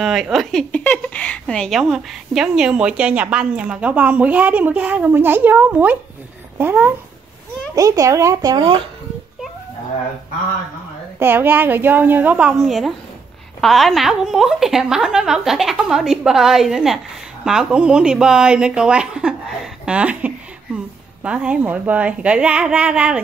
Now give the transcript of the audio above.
Ơi, này giống như muội chơi nhà banh nhà mà gấu bông. Muội ra đi, muội ra rồi muội nhảy vô, muội. Trèo lên. Đi trèo ra, trèo ra. Trèo ra rồi vô như gấu bông vậy đó. Trời ơi, Mão cũng muốn kìa, Mão nói Mão cởi áo Mão đi bơi nữa nè. Mão cũng muốn đi bơi nữa cô ba. Mão thấy muội bơi rồi ra ra ra rồi.